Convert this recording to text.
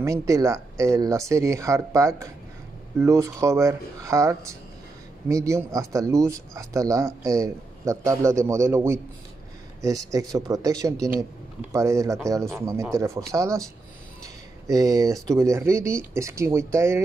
La serie Hardpack, Loose Hover Hard, Medium hasta Loose, hasta la tabla de modelo With. Es Exo Protection, tiene paredes laterales sumamente reforzadas. Tubeless Ready, Skyway Tire.